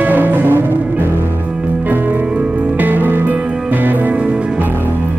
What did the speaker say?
(no speech)